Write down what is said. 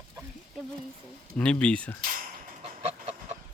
Я боюся. Не бійся.